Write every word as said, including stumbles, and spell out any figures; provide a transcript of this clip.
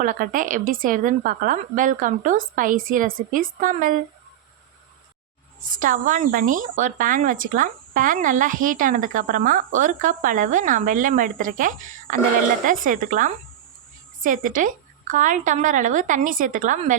கொழுக்கட்டை எப்படி செய்கிறதுன்னு பார்க்கலாம். Welcome to Spicy Recipes Tamil. Stove on பண்ணி ஒரு பேன் வச்சுக்கலாம். பேன் நல்லா ஹீட் ஆனதுக்கப்புறமா ஒரு கப் அளவு நான் வெல்லம் எடுத்திருக்கேன். அந்த வெல்லத்தை சேர்த்துக்கலாம். சேர்த்துட்டு கால் டம்ளர் அளவு தண்ணி சேர்த்துக்கலாம்.